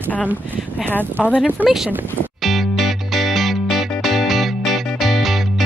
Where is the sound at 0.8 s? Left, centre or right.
Left.